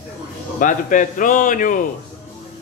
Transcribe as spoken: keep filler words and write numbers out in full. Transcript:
Bar do Petrônio.